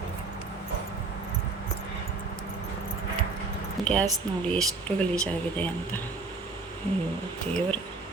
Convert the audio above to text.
Gas ನೋಡಿ ಎಷ್ಟು ಗಲೀಜಾಗಿದೆ ಅಂತ. ಅಯ್ಯೋ ದೇವ್ರೆ.